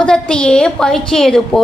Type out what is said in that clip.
அமுதத்தையே பாய்ச்சியது போல்.